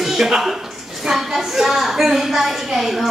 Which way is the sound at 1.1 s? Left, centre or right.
Centre.